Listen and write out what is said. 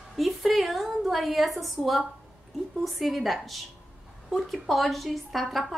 E freando aí essa sua impulsividade, porque pode estar atrapalhando.